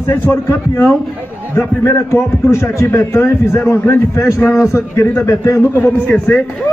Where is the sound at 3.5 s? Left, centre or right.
Left.